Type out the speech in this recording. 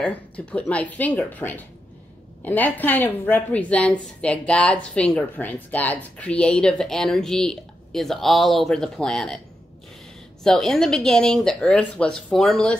To put my fingerprint. And that kind of represents that God's fingerprints, God's creative energy is all over the planet. So in the beginning, the earth was formless.